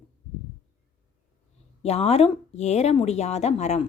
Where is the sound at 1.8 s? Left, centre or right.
Left.